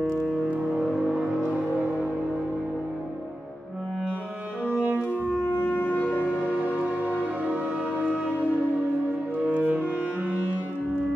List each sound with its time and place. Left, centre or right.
0.9 s vehicle: centre
4.6 s music: right
7.4 s music: right